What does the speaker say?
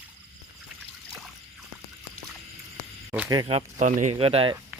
โอเคครับ ตอนนี้ก็ได้